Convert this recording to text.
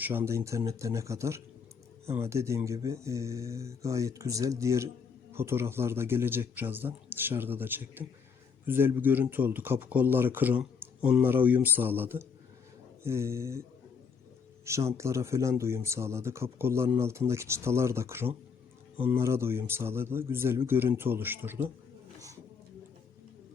Şu anda internette ne kadar. Ama dediğim gibi gayet güzel. Diğer fotoğraflar da gelecek birazdan. Dışarıda da çektim. Güzel bir görüntü oldu. Kapı kolları krom. Onlara uyum sağladı. Jantlara falan da uyum sağladı. Kapı kollarının altındaki çıtalar da krom. Onlara da uyum sağladı. Güzel bir görüntü oluşturdu.